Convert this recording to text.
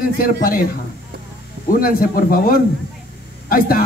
Ser pareja. Únanse, por favor. Ahí está.